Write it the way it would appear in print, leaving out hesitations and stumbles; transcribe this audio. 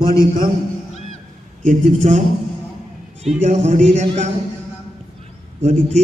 บอลอีกครั้ง เกียรติ12สูงยาวเขาดีแดนกลาง เปิดอีกที